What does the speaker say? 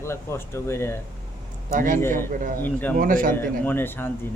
একলা কষ্ট করে টাকা ইনকাম করে ইনকাম মনে শান্তি নাই। মনে শান্তি।